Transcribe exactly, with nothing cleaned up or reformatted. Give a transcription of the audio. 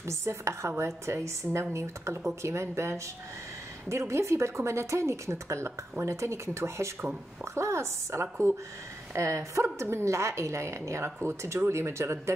بزاف اخوات يستناوني وتقلقوا كي ما نبانش. ديروا bien في بالكم أنا تاني كنتقلق وأنا تاني كنتوحشكم، وخلاص راكو آه، فرد من العائلة، يعني راكو تجروا لي مجرى الدم.